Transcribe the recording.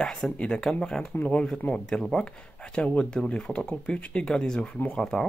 أحسن إذا كان باقي عندكم ال relevé de notes ديال الباك حتى هو ديروا ليه فوتوكوبي وتيغاليزيو في المقاطعة.